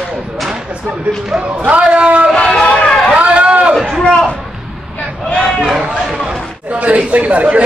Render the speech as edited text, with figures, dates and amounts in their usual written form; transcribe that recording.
Think about it.